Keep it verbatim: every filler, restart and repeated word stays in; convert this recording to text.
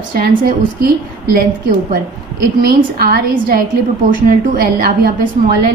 Substance है उसकी length के ऊपर। It means R is directly proportional to L. अब यहाँ पे स्मॉल एल।